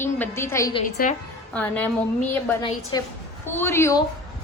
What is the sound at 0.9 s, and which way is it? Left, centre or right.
Speech, left.